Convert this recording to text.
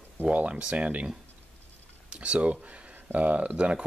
while I'm sanding. So then of